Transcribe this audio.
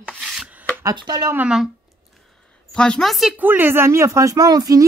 À tout à l'heure, maman. Franchement, c'est cool, les amis. Franchement, on finit.